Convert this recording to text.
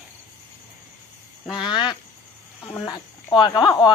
นะ มันออกก็มาออก